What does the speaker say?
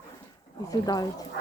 З'їдають.